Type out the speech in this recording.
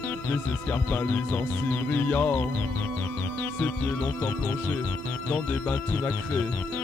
Des escarpins luisants si brillants, ses pieds longtemps plongés dans des bains tout nacrés.